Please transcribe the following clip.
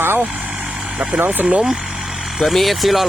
าว รับพี่น้องสนม เผื่อมี FC รอ